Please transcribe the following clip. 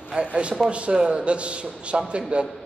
I suppose that's something that